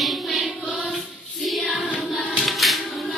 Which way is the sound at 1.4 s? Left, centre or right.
Centre.